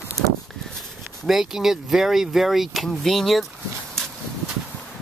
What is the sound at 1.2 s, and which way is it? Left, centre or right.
Speech, centre.